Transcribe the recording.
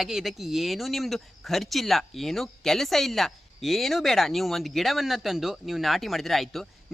ಹಾಗೆ ಇದಕ್ಕೆ ಏನೂ ನಿಮ್ಮದು ಖರ್ಚಿಲ್ಲ, ಏನೂ ಕೆಲಸ ಇಲ್ಲ, ಏನೂ ಬೇಡ. ನೀವು ಒಂದು ಗಿಡವನ್ನು ತಂದು ನೀವು ನಾಟಿ ಮಾಡಿದ್ರೆ ಆಯಿತು.